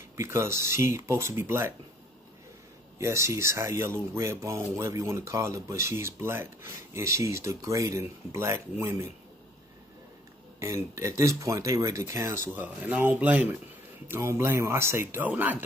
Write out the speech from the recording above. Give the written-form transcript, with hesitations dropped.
Because she's supposed to be black. Yes, she's high yellow, red bone, whatever you want to call it, but she's black, and she's degrading black women. And at this point, they ready to cancel her. And I don't blame it. I don't blame her. I say, not.